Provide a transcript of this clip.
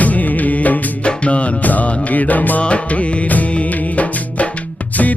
நான் தாங்கிட மாட்டேனே.